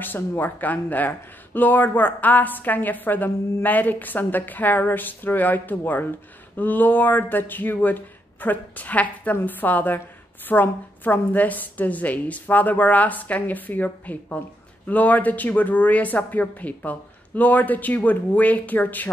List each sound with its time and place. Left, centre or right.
0.0 s speech: left